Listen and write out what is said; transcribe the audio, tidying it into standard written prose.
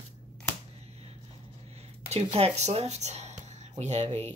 Two packs left. We have a